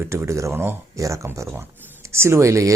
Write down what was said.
விட்டு விடுகிறவனோ இரக்கம் பெறுவான். சிலுவையில்.